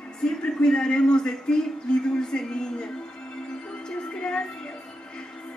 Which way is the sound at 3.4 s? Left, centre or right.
Centre.